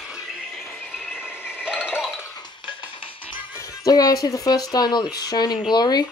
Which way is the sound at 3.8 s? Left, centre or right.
Left.